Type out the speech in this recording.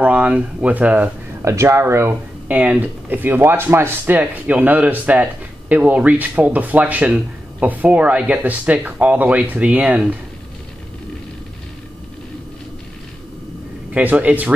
With a gyro, and if you watch my stick, you'll notice that it will reach full deflection before I get the stick all the way to the end. Okay, so it's